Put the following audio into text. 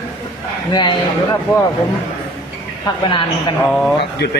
เหนื่อยอยู่ครับเพราะว่าผม พักไปนานเหมือนกัน อ๋อหยุดไป